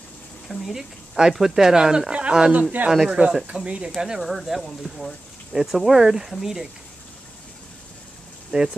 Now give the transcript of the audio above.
Comedic? I put that on Express. Comedic. I never heard that one before. It's a word. Comedic. It's